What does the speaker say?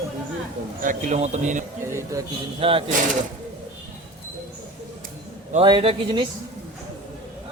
1 kilo মতো নিয়ে। এইটা কি জিনিস? হ্যাঁ, 1 কেজি দিয়ে দাও। দাদা, এটা কি জিনিস?